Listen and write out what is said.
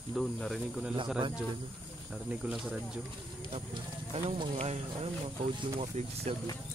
Doon, narinig ko na lang sa radyo. Narinig ko lang sa radyo. Tapos, anong mga code ng mga pinagsasabi?